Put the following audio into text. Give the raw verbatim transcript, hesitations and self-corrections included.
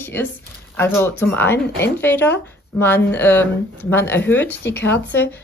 Ist. Also zum einen entweder man, ähm, man erhöht die Kerze.